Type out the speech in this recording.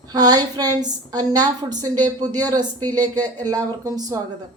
Hi friends, അന്ന ഫുഡ്സിന്റെ പുതിയ റെസിപ്പിയിലേക്ക് എല്ലാവർക്കും സ്വാഗതം.